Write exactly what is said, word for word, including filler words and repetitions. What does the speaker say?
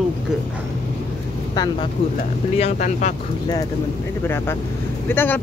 Tanpa gula. Beli yang tanpa gula, teman. Ini berapa? Ini tanggal.